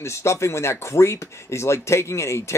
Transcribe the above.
The stuffing when that creep is like taking it and he